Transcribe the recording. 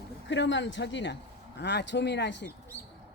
그러면 저기는 아, 조민아 씨.